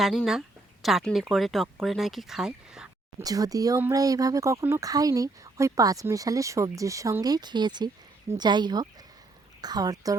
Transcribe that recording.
জানি না চাটনি করে টক করে নাকি খায়। যদিও আমরা এইভাবে কখনো খাইনি, ওই পাঁচমিশালি সবজির সঙ্গেই খেয়েছি। যাই হোক, খাওয়ার তো।